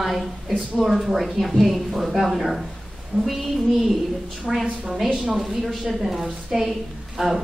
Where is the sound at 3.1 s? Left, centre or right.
Right.